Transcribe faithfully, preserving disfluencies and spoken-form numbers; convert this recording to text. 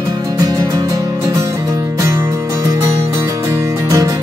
(no speech)